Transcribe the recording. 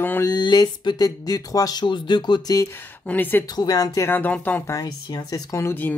On laisse peut-être deux, trois choses de côté. On essaie de trouver un terrain d'entente, hein, ici, hein, c'est ce qu'on nous dit.